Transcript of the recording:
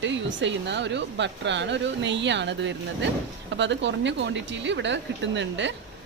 Use ചെയ്യുന്ന ഒരു ബട്ടറാണ്, ഒരു നെയ്യാണ് ഇത് വരുന്നത്. അപ്പോൾ അത് കുറഞ്ഞ ക്വാണ്ടിറ്റിയിൽ ഇവിടെ കിട്ടുന്നുണ്ട്.